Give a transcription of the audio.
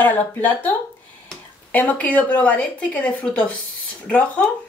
Para los platos hemos querido probar este que es de frutos rojos.